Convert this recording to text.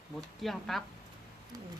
หมดเกลี้ยงตับ